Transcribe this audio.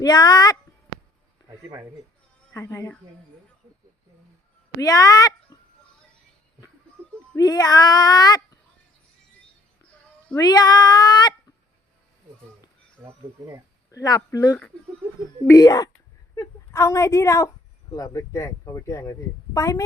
วิออส ถ่ายที่ใหม่เลยพี่ ถ่ายไปแล้ว วิออส วิออส วิออส โอ้โหรับดึกนะเนี่ย หลับลึก เบียร์ เอาไงดีเรา หลับลึกแกล้งเข้าไปแกล้งเลยพี่ ไปไม่